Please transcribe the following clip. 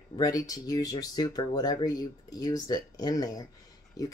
Ready to use your soup or whatever you used it in there. You